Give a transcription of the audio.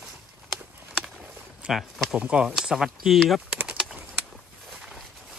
ครับผมก็สวัสดีครับ